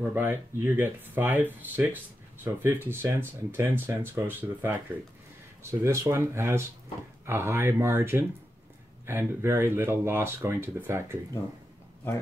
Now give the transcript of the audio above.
Whereby you get 5/6, so 50 cents, and 10 cents goes to the factory. So this one has a high margin and very little loss going to the factory. No.